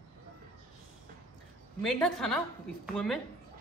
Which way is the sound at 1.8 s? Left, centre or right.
Centre.